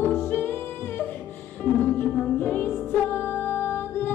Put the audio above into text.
Duszy, bo nie ma miejsca.